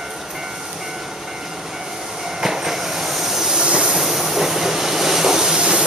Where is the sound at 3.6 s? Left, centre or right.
Centre.